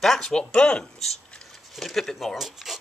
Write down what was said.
That's what burns. So just put a bit more on.